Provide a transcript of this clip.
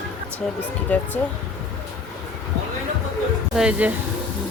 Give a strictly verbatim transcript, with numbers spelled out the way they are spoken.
আছে, বিস্কিট আছে। তো এই যে।